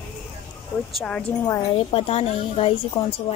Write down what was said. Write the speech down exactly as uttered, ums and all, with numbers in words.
कोई charging wire है, पता नहीं गाइस ये कौन से वायर।